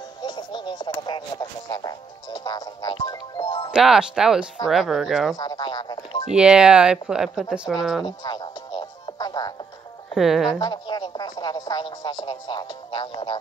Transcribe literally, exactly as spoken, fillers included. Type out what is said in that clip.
This is me news for the thirtieth of December, two thousand nineteen. Gosh, that was forever ago. Yeah, I put I put this one on. Title is Bun Bun. Bun Bun appeared in person at a signing session and said, "Now you'll know.